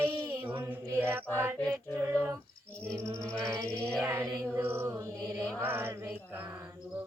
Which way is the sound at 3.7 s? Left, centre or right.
Centre.